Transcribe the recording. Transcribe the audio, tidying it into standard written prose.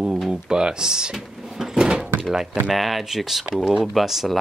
Bus. We like the Magic School Bus a lot.